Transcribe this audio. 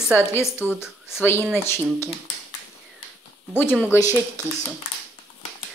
Соответствуют своей начинке. Будем угощать кисю.